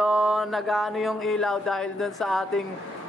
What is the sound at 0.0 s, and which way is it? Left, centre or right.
Speech, centre.